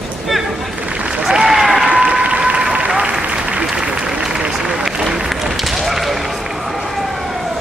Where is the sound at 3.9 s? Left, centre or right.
Centre.